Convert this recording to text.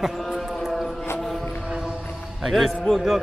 I Yes, Bulldog.